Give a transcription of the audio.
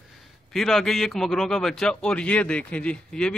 फिर आगे ये एक मगरों का बच्चा, और ये देखें जी, ये भी।